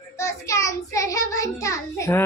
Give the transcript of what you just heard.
तो इसका आंसर है 1000।